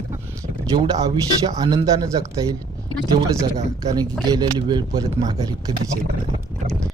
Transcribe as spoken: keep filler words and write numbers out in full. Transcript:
जेवढं आयुष्य आनंदानं जगता येईल तेवढं जगा, कारण की गेलेली वेळ परत माघारी कधीच येत नाही.